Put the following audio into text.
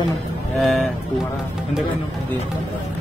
പൂവാറ. എന്റെ കാരണം?